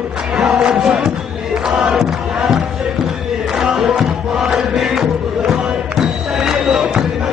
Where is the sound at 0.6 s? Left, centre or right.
Centre.